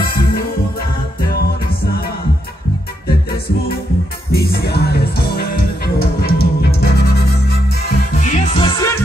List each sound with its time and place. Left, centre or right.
4.3 s music: left
8.2 s music: centre